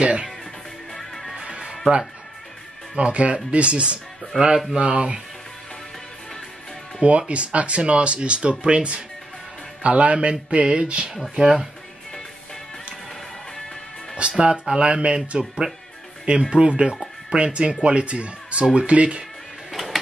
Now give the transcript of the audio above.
Yeah. Right. Okay, this is right now what is asking us is to print alignment page. Okay, start alignment to improve the printing quality. So we click.